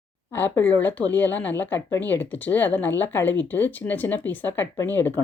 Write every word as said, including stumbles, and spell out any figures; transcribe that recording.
ஆப்பிளில் உள்ள தொலியெல்லாம் நல்லா கட் பண்ணி எடுத்துட்டு அதை நல்லா கழுவிட்டு சின்ன சின்ன பீஸாக கட் பண்ணி எடுக்கணும்.